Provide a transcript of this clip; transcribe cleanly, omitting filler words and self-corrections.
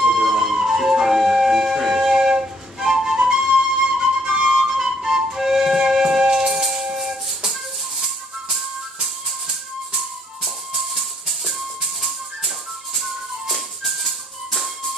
Oberon, Titania, and Train.